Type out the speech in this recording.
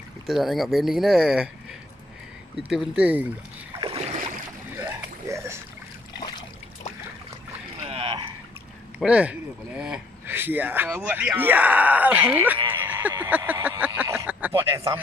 Kita nak tengok banding dia. Itu penting. Yes. Boleh? Boleh. Ya. Kita buat dia. Ya. Pot yang sama.